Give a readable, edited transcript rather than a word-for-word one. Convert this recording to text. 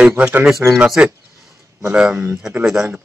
ଏଇ ଭଏସଟା ନାଇଁ ଶୁନି ନା ସେ, ବୋଇଲେ ହେଥିର୍ଲାଗି ଜାନି।